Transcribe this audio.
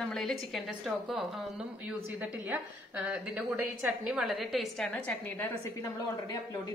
നമ്മളതിൽ ചിക്കന്റെ സ്റ്റോക്കോ ഒന്നും യൂസ് ചെയ്തിട്ടില്ല. ഇതിന്റെ കൂടെ ഈ ചട്നി വളരെ ടേസ്റ്റാണ്. ചട്നിയുടെ റെസിപ്പി നമ്മൾ ഓൾറെഡി അപ്ലോഡ്.